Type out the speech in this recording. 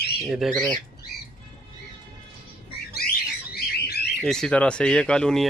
ये देख रहे हैं, इसी तरह से ये कॉलोनी है।